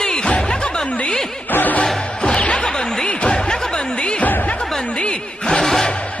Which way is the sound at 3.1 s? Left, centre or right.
Left.